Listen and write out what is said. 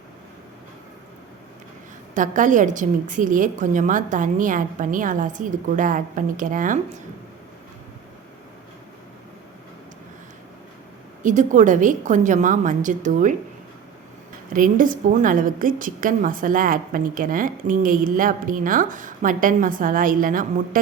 தக்காளி அடித்த மிக்சிலேயே கொஞ்சமாக தண்ணி ஆட் பண்ணி அலாசி இது கூட ஆட் பண்ணிக்கிறேன். இது கூடவே கொஞ்சமாக மஞ்சத்தூள், 2 ஸ்பூன் அளவுக்கு சிக்கன் மசாலா ஆட் பண்ணிக்கிறேன். நீங்கள் இல்லை அப்படின்னா மட்டன் மசாலா இல்லைன்னா முட்டை.